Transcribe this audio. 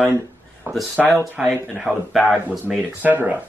The style type and how the bag was made, etc.